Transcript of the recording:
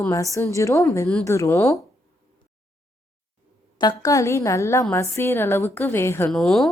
மசிஞ்சிரும், வெந்துடும். தக்காளி நல்லா மசிகிற அளவுக்கு வேகணும்.